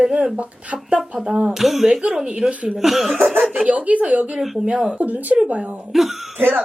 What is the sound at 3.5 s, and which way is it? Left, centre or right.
Speech, right.